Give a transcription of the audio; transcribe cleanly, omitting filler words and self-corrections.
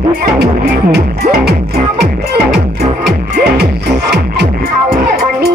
(no speech)